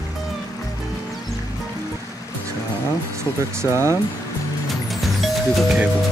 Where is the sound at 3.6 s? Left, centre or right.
Right.